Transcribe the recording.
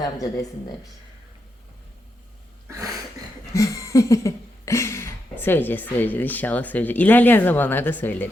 Amca desin demiş. Söyleyeceğiz, söyleyeceğiz. İnşallah söyleyeceğiz. İlerleyen zamanlarda söyleriz.